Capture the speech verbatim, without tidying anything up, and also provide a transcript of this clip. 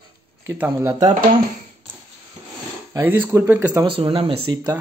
Quitamos la tapa. Ahí disculpen que estamos en una mesita.